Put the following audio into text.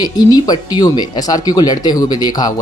इन्हीं पट्टियों में SRK को लड़ते हुए भी देखा हुआ।